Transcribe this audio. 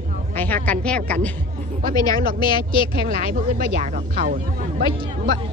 ให้ฮักกันแพงกัน บ่เป็นหยังดอกแม่ เจ๊กแฮงหลาย บ่อึดบ่อยากดอก ข้าวบ่